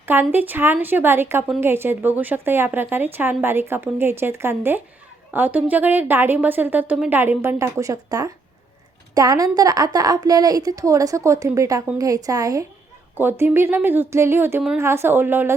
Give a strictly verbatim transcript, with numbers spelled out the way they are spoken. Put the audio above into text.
कांदे छान असे बारीक कापून घ्यायचे आहेत. बघू शकता या प्रकारे छान बारीक कापून घ्यायचे आहेत कांदे. तुमच्याकडे डाळिंब असेल तर तुम्ही डाळिंब पण टाकू शकता. त्यानंतर आता आपल्याला इथे थोडंसं कोथिंबीर टाकून घ्यायचं आहे. कोथिंबीर ना मी धुतलेली होती म्हणून हा असं ओला ओला.